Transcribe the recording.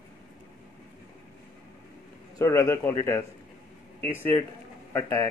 So I'd rather call it as acid attack.